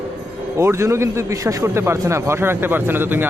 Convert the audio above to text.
অর্জুনও কিন্তু বিশ্বাস করতে পারছে না, ভরসা রাখতে পারছে না যে তুমি।